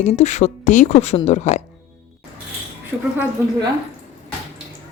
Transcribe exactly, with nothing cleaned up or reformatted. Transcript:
কিন্তু সত্যিই খুব সুন্দর হয়। সুপ্রভাত বন্ধুরা।